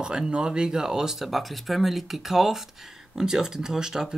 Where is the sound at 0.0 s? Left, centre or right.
Centre.